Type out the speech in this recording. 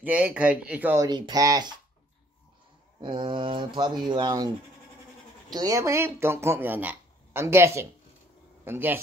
Day, because it's already past, probably around 3, I believe. Don't quote me on that. I'm guessing.